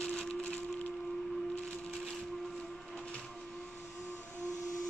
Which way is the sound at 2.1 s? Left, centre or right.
Centre.